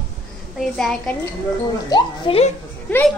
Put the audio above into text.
और ये बालकनी खोल के फिर।